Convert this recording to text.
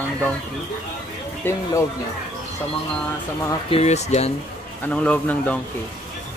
Ng Donki. Ito yung loob niya. Sa mga curious dyan, anong loob ng Donki?